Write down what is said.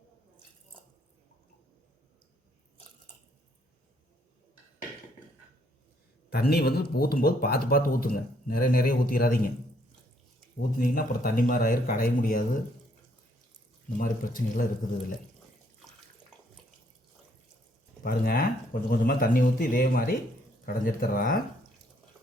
தண்ணி வந்து ஊற்றும் போது பார்த்து பார்த்து ஊற்றுங்க. நிறைய நிறைய ஊற்றிடாதீங்க. ஊற்றுனீங்கன்னா அப்புறம் தண்ணி மாதிரி ஆயிரும், கடைய முடியாது. இந்த மாதிரி பிரச்சனைகள்லாம் இருக்குது இதில். பாருங்கள், கொஞ்சம் கொஞ்சமாக தண்ணி ஊற்றி இதே மாதிரி கடைஞ்செடுத்துடலாம்.